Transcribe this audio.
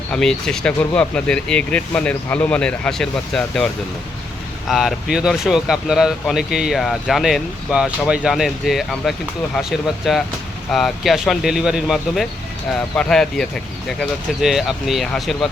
আমি চেষ্টা করব আপনাদের এ গ্রেড মানের ভালো মানের হাঁসের বাচ্চা দেওয়ার জন্য। আর প্রিয় দর্শক, আপনারা অনেকেই জানেন বা সবাই জানেন যে আমরা কিন্তু হাঁসের বাচ্চা ক্যাশ অন ডেলিভারির মাধ্যমে পাঠায়া দিয়ে থাকি। দেখা যাচ্ছে যে আপনি হাঁসের বাচ্চা।